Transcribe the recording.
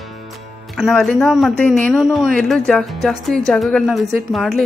ನಾವು ಅಲ್ಲಿಂದ ಮತ್ತೆ ಇನ್ನೇನೂ ಎಲ್ಲೂ ಜಾಸ್ತಿ ಜಾಗಗಳನ್ನ ವಿಸಿಟ್ ಮಾಡಲಿಲ್ಲ.